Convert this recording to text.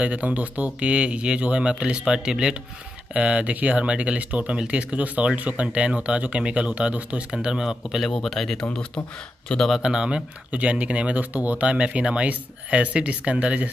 देता हूँ दोस्तों कि ये जो है मेफ्टल स्पास टेबलेट देखिए हर मेडिकल स्टोर पर मिलती है। इसके जो सॉल्ट जो कंटेन होता है, जो केमिकल होता है दोस्तों इसके अंदर, मैं आपको पहले वो बता देता हूँ दोस्तों। जो दवा का नाम है, जो जेनरिक नेम है दोस्तों, वो होता है मेफेनामिक एसिड। इसके अंदर है। जैसे।